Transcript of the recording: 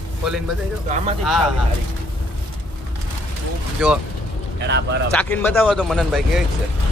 ખોલીને બતાવી દો. તો આમાંથી જ ખાવી સારી. જો, ચાખીને બતાવો તો મનનભાઈ, કેવી છે?